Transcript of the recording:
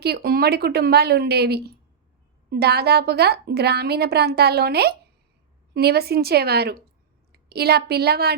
ఉమ్మడి కుటుంబాలు ఉండేవి. దాదాపుగా గ్రామీణ ప్రాంతాల్లోనే నివసించేవారు. ఇలా పిల్లవాడు.